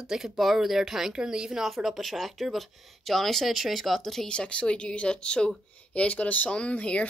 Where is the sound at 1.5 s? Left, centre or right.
Centre.